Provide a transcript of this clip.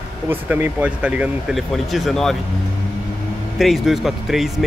Ou você também pode estar ligando no telefone 19 3243.